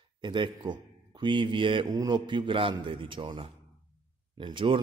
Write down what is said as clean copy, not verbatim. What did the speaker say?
Ed ecco, qui vi è uno più grande di Giona. Nel giorno